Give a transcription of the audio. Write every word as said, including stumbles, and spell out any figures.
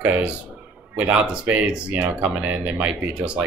'Cause without the spades, you know, coming in, they might be just like.